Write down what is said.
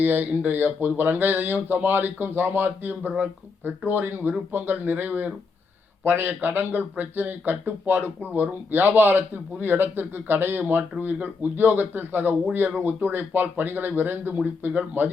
இன்றைய பொது பலன்கள். இதையும் சமாளிக்கும் சாமர்த்தியம் பிறக்கும். பெற்றோரின் விருப்பங்கள் நிறைவேறும். பழைய கடன்கள் பிரச்சனை கட்டுப்பாடுக்குள் வரும். வியாபாரத்தில் புது இடத்திற்கு கடையை மாற்றுவீர்கள். உத்தியோகத்தில் சக ஊழியர்கள் ஒத்துழைப்பால் பணிகளை விரைந்து முடிப்பீர்கள்.